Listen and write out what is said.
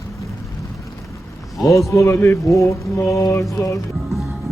Благословений Бог наш завжди.